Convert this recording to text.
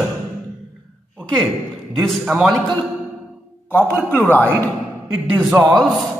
Okay, this ammoniacal copper chloride, it dissolves.